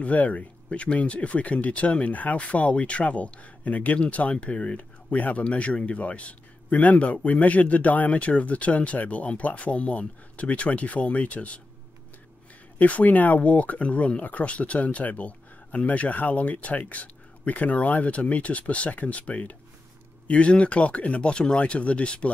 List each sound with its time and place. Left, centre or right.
0.0 s speech: left
12.7 s speech: left